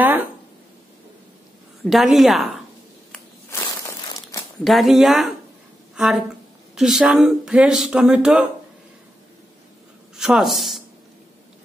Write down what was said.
Dahlia R Kisan fresh tomato sauce.